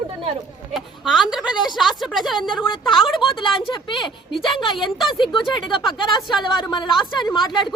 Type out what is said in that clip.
ఆంధ్రప్రదేశ్ రాష్ట్ర ప్రజలందరూ కూడా తాగుడుబోతులా అని చెప్పి నిజంగా ఎంతో సిగ్గుచేటుగా పక్క రాష్ట్రాల వారు మన రాష్ట్రాన్ని మాట్లాడుకుంటున్నారు.